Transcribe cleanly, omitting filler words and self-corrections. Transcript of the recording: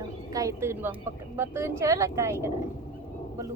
ไก่ตื่นบ่ บ่ตื่นเฉยละไก่ก็ได้ บ่รู้